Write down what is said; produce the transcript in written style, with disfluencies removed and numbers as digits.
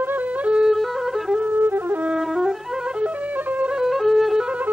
(no speech)